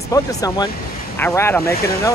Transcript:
Spoke to someone. All right, I'm making a note.